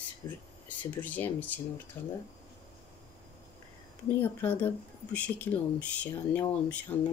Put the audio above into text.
Süpüreceğim için ortalığı. Bunun yaprağı da bu şekil olmuş ya. Ne olmuş anlamadım.